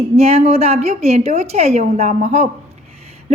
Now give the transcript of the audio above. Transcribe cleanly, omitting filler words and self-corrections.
ဉာဏ်ကိုသာပြုပြင်တိုးချဲ့ရုံသာမဟုတ်။